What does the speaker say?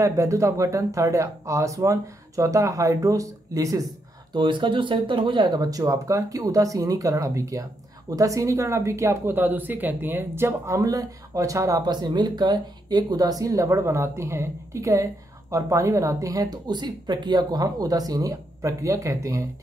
वैद्युत अपघटन, थर्ड है आसवन, चौथा हाइड्रोलिसिस। तो इसका जो सही उत्तर हो जाएगा बच्चों आपका कि उदासीनीकरण अभिक्रिया। उदासीनीकरण अभिक्रिया आपको बता दूं उसे कहते हैं जब अम्ल और क्षार आपस में मिलकर एक उदासीन लवण बनाते हैं, ठीक है, और पानी बनाते हैं, तो उसी प्रक्रिया को हम उदासीनी प्रक्रिया कहते हैं।